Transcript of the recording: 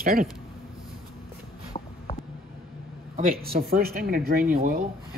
Started. Okay, so first I'm going to drain the oil.